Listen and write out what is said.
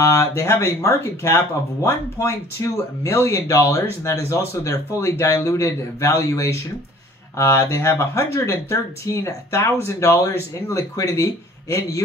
They have a market cap of $1.2 million, and that is also their fully diluted valuation. They have $113,000 in liquidity in